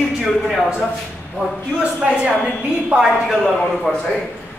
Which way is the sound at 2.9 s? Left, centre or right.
Centre.